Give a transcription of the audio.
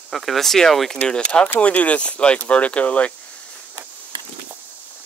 Okay, let's see how we can do this. How can we do this like vertical, like?